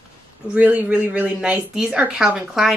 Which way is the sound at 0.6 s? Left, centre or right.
Centre.